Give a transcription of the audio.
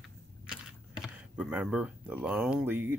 Remember, the long lead